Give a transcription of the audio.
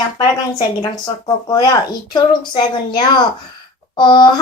빨강색이랑 섞었고요. 이 초록색은요.